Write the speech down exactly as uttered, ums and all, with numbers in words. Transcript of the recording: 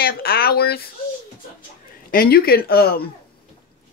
Half hours. And you can um.